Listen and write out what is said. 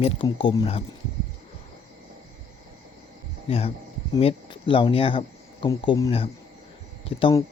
ม็ดกลมๆนะครับ เนี่ยครับ เม็ดเหล่านี้ครับ กลมๆนะครับ จะต้อง